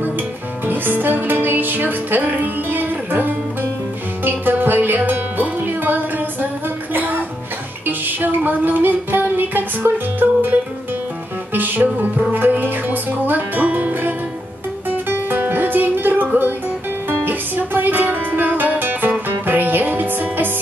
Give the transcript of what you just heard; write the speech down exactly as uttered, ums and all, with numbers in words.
Не вставлены еще вторые рамы, и тополя бульвара за окном еще монументальны, как скульптуры, еще упруга их мускулатура. Но день-другой, и все пойдет на лад, проявится.